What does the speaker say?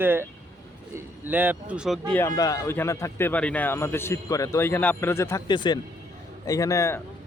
ল্যাপ তুষক দিয়ে আমরা ওইখানে থাকতে পারি না, আমাদের শীত করে। তো এইখানে আপনারা যে থাকতেছেন এখানে।